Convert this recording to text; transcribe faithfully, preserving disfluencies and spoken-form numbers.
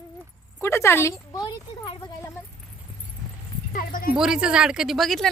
कुठं चालली? बोरीचं झाड बघायला मग झाड बघायला. बोरीचं झाड कधी बघितलं?